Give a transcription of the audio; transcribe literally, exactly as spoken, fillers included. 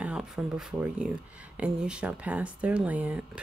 Out from before you, and you shall pass their land,